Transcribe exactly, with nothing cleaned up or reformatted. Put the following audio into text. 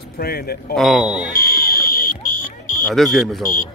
Praying that. Oh. Oh. Now this game is over.